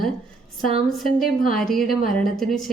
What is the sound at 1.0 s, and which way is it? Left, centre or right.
Speech, left.